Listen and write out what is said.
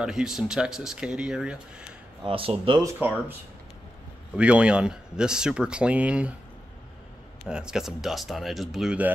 Out of Houston, Texas, Katy area. So those carbs will be going on this super clean. It's got some dust on it. I just blew that.